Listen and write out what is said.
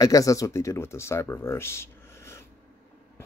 I guess that's what they did with the Cyberverse.